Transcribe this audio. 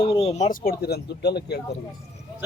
ಅವರು ಮಾಡಿಸ್ಕೊಡ್ತೀರಂತ ದುಡ್ಡೆಲ್ಲ ಕೇಳ್ತಾರೆ.